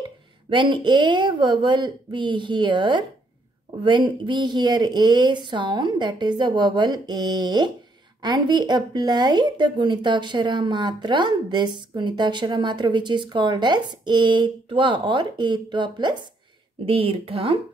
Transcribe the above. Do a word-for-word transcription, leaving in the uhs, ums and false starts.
When A vowel we hear, when we hear A sound, that is the vowel A, and we apply the Gunitakshara Matra, this Gunitakshara Matra which is called as Etva or Etva plus Dirgha.